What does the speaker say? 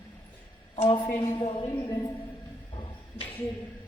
Ama filmi de alayım da. İki.